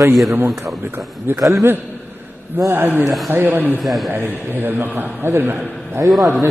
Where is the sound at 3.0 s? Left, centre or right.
Centre.